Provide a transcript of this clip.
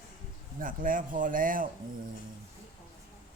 หนักแล้วพอแล้วเออ